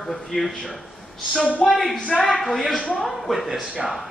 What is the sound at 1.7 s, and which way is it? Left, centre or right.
A woman's voice, centre.